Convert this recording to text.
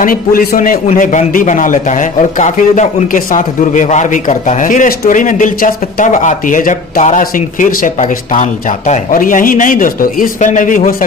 पुलिसों ने उन्हें बंदी बना लेता है और काफी ज्यादा उनके साथ दुर्व्यवहार भी करता है। फिर स्टोरी में दिलचस्प तब आती है जब तारा सिंह फिर से पाकिस्तान जाता है। और यही नहीं दोस्तों, इस फिल्म में भी हो।